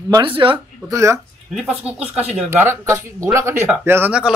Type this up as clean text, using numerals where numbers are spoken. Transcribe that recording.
Manis ya, betul ya. Ini pas kukus kasih garam, kasih gula kan dia. Biasanya kalau